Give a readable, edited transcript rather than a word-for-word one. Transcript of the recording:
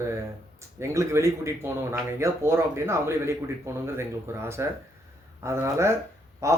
எங்களுக்கு வெளியே கூட்டிகிட்டு போகணும், நாங்கள் எங்கேயாவது போகிறோம் அப்படின்னா அவங்களையும் வெளியே கூட்டிகிட்டு போகணுங்கிறது எங்களுக்கு ஒரு ஆசை. அதனால்.